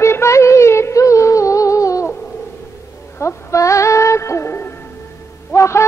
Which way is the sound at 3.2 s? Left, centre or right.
Left.